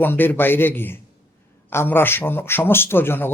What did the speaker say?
গণ্ডির বাইরে গিয়ে আমরা সমস্ত জনগণ।